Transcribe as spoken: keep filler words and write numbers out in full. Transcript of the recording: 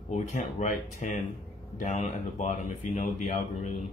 Well, we can't write ten down at the bottom if you know the algorithm.